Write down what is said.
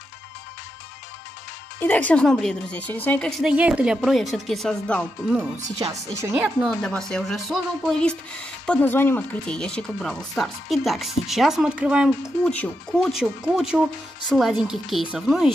Итак, всем снова привет, друзья. Сегодня с вами, как всегда, я, Илья Про. Я все-таки создал, ну, сейчас еще нет, но для вас я уже создал плейлист под названием «Открытие ящиков Бравл Старс». Итак, сейчас мы открываем кучу, кучу, кучу сладеньких кейсов. Ну и